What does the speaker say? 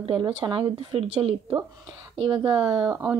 ಅಲ್ವಾ, ಚೆನ್ನಾಗಿದ್ದು ಫ್ರಿಡ್ಜಲ್ಲಿತ್ತು. ಇವಾಗ ಅವ್ನು.